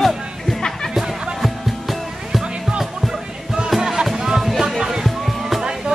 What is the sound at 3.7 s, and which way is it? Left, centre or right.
Music, centre.